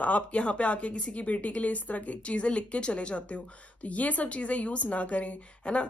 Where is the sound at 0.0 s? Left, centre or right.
Left.